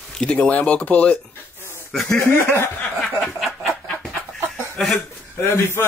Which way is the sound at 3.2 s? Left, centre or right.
Centre.